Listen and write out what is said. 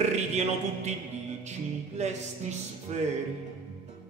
Ridiano tutti li cilesti sferi.